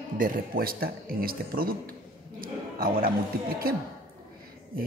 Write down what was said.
De respuesta en este producto. Ahora multipliquemos.